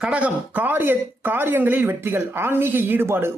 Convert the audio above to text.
கடகம், காரியங்களில் வெற்றிகள், ஆன்மீக ஈடுபாடு.